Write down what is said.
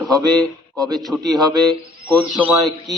হবে, কবে ছুটি হবে, কোন সময় কি।